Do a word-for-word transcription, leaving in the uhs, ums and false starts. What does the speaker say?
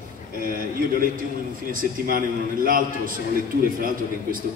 Eh, io li ho letti uno in un fine settimana e uno nell'altro, sono letture fra l'altro che in questo